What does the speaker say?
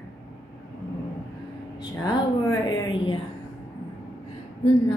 Shower area. Dun lang.